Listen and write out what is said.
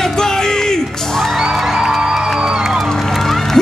A voi!